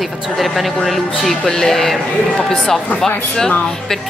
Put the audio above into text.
Vi faccio vedere bene con le luci, quelle un po' più softbox, perché